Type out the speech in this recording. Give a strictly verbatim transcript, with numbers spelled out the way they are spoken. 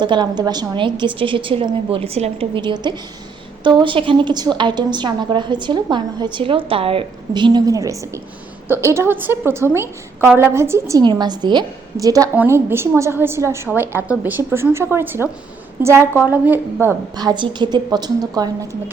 গতকাল আমাদের বাসায় অনেক গেস্ট এসেছিলো, আমি বলেছিলাম একটা ভিডিওতে। তো সেখানে কিছু আইটেমস রান্না করা হয়েছিল, বানানো হয়েছিল, তার ভিন্ন ভিন্ন রেসিপি। তো এটা হচ্ছে প্রথমেই করলা ভাজি চিংড়ি মাছ দিয়ে, যেটা অনেক বেশি মজা হয়েছিল আর সবাই এত বেশি প্রশংসা করেছিল। যারা করলা ভাজি খেতে পছন্দ করেন না কিংবা।